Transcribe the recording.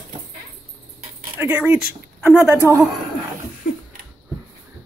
I can't reach. I'm not that tall.